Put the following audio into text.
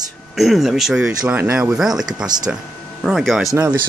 Let me show you what it's like now without the capacitor. Right guys, now this